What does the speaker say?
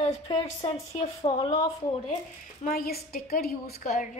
फिर सिंस ये fall of हो रहे, मैं ये स्टिकर यूज़ कर।